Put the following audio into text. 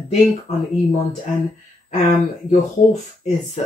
Denk aan iemand en je hoofd is.